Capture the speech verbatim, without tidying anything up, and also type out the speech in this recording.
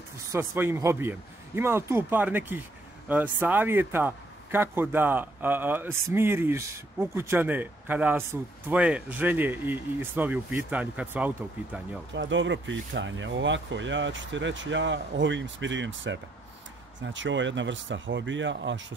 Sa svojim hobijem. Ima li tu par nekih e, savjeta kako da a, a, smiriš ukućane kada su tvoje želje i, i snovi u pitanju, kad su auta u pitanju, jel? Pa dobro pitanje. Ovako, ja ću ti reći, ja ovim smirujem sebe. Znači, ovo je jedna vrsta hobija, a što